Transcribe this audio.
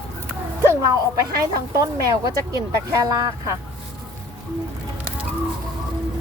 ถึงเราเอาไปให้ทั้งต้นแมวก็จะกินแต่แค่รากค่ะ